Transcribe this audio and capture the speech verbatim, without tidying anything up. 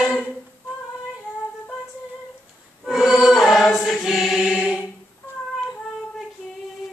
I have the button. Who has the key? I have the key.